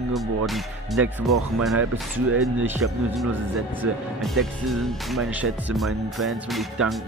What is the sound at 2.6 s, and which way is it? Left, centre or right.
Speech, centre.